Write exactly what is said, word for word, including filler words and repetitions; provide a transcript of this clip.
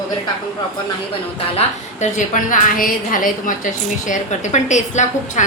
वगैरे टाकून प्रॉपर नाही बनवता आला. तर जे पण आहे झालं आहे तुमच्याशी मी शेअर करते, पण टेस्टला खूप छान.